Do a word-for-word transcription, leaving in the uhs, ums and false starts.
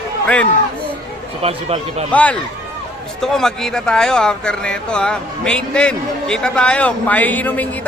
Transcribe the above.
Friend. Sibal, sibal, sibal. Bal, gusto ko magkita tayo after nito ha. May ten, kita tayo, paiinumin kita.